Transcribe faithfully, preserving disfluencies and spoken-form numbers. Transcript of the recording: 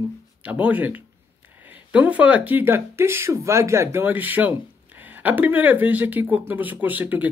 Tá bom, gente? Então vou falar aqui da Teshuvá de Adão Arishon. A primeira vez é que encontramos o conceito de